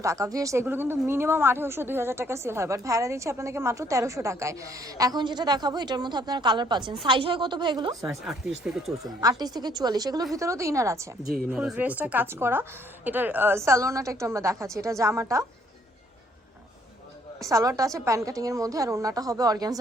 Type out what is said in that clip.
টাকা। ভিউয়ার্স, এগুলো কিন্তু মিনিমাম 1800-2000 টাকা সেল হয়, বাট ভাইরা দিচ্ছে আপনাদেরকে মাত্র 1300 টাকায়। এখন যেটা দেখাবো, এটার মধ্যে আপনারা কালার পাচ্ছেন। সাইজ হয় কত ভাই এগুলো? সাইজ 38 থেকে 44। 38 থেকে 44। এগুলোর ভিতরেও তো ইনার আছে। ফুল জি, inner আছে। ড্রেসটা কাজ করা। এটার সালোয়ারটা একটু আমরা দেখাচ্ছি। এটা জামাটা, সালোয়ারটা আছে প্যান্ট কাটিং এর মধ্যে, আর ওড়নাটা হবে অর্গ্যানজা।